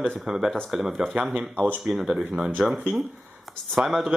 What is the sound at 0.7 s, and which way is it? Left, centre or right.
Speech, centre.